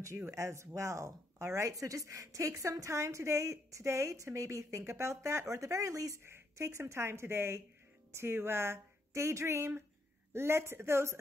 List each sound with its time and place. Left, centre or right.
0.0 s speech: right
6.2 s speech: right